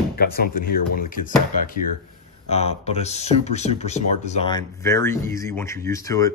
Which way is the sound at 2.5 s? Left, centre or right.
Centre.